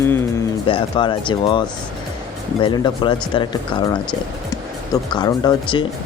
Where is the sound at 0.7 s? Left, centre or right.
Centre.